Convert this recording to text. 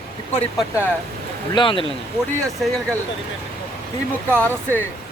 இப்படிப்பட்ட உள்ள வந்துடலுங்க. கொடிய செயல்கள் திமுக அரசு.